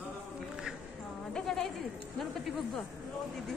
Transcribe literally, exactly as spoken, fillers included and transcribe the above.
हाँ देखा जी गणपति बब्बा।